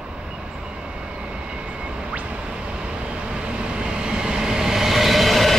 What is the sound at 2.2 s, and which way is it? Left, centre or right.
Vehicle, right.